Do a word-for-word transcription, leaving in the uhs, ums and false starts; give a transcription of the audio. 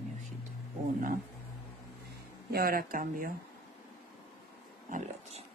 Mi ojito. Uno. Y ahora cambio al otro.